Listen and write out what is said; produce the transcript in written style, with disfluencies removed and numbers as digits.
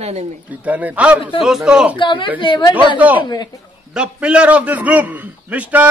पीता नहीं। अब दोस्तों, the pillar of this group mister.